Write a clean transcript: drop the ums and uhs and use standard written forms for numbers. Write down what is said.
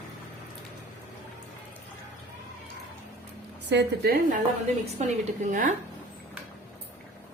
சேர்த்துட்டு நல்லா வந்து மிக்ஸ் பண்ணி விட்டுக்குங்க.